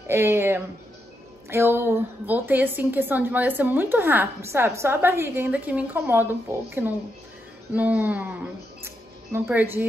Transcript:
Eu voltei assim em questão de emagrecer muito rápido, sabe? Só a barriga ainda que me incomoda um pouco, que não perdi.